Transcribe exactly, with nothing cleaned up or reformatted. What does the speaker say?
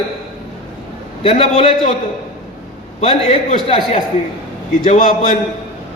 त्यांना बोलायचं होतं, पण एक गोष्ट अशी असते की जेव्हा आपण.